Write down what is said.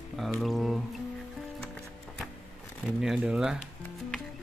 Lalu ini adalah